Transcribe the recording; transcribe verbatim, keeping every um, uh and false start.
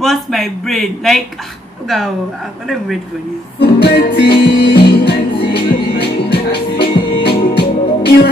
Bust my brain. Like, oh God, I'm not ready for this. Plenty. You.